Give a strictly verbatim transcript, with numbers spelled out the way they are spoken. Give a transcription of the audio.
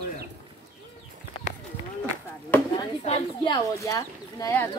Anti pants ya oja. Na ya.